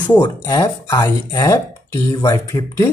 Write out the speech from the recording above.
4, FIFTY 50।